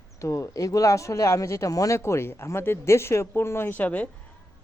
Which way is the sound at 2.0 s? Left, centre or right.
Left.